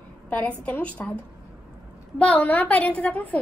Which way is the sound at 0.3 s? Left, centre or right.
Centre.